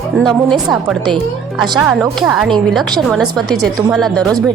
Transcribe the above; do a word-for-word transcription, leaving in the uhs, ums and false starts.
नमुने सापडते. अशा अनोख्या आणि विलक्षण वनस्पतीचे तुम्हाला दररोज भेट.